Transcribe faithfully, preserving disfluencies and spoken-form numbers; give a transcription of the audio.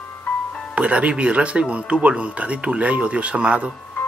pueda vivirla según tu voluntad y tu ley, oh Dios amado.